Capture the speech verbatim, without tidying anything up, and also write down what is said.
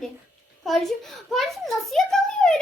Kardeşim, kardeşim nasıl yakalıyor öyle?